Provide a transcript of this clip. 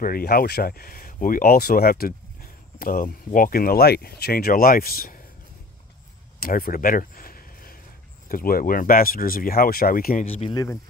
Spirit of Yahawashi. But we also have to walk in the light, change our lives, all right, for the better. Because we're ambassadors of Yahawashi. We can't just be living.